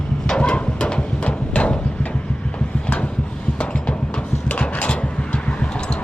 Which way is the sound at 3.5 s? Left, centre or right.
Left.